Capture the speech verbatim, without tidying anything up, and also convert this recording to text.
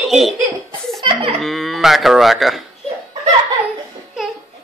Oh, Smackaracka.